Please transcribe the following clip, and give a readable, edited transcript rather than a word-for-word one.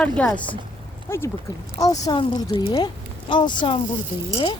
Gelsin. Hadi bakalım. Al sen burada ye. Al sen burada ye.